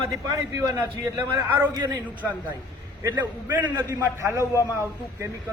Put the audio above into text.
પાણી પીવાના છીએ, એટલે અમારે આરોગ્યને નુકસાન થાય. એટલે ઉબેણ નદીમાં ઠાલવવામાં આવતું કેમિકલ.